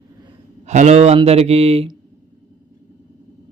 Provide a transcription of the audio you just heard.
Hello అందరికీ.